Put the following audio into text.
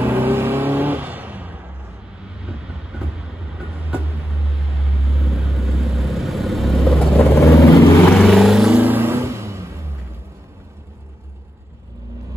(no speech)